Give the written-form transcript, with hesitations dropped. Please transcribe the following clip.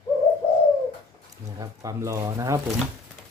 นี่ครับความหล่อนะครับผม